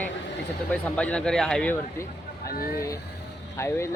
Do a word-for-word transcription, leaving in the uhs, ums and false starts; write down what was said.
ते छत्रपती संभाजीनगर या हायवेवरती आणि हायवेला.